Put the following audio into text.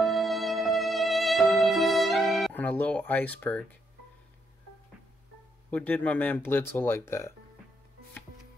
On a little iceberg. Who did my man Blitzle like that?